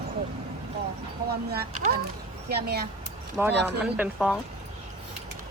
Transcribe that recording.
หกพอเพราะว่าเมื่ออันเทียเมีย บอเดี๋ยวมันเป็นฟอง